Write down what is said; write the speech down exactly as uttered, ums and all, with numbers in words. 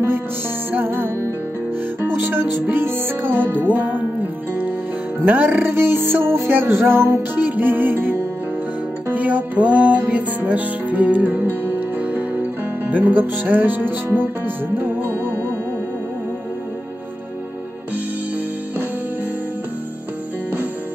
Być sam, usiądź blisko dłoń, narwij słów jak żonki lip i opowiedz nasz film, bym go przeżyć mógł znów.